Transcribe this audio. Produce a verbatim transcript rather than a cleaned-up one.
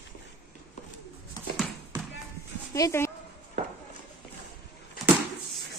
Wait.